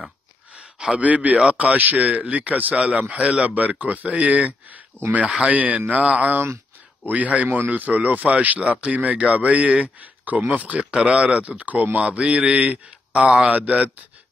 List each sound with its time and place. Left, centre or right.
0.6 s a sound: centre
1.0 s a man's voice: right
4.9 s speech: left
5.4 s a man's voice: right
7.4 s speech: right
13.5 s a man's voice: right